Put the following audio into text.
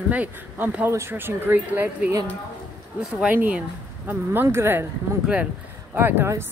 Me, I'm Polish, Russian, Greek, Latvian, Lithuanian. I'm mongrel, mongrel. All right, guys.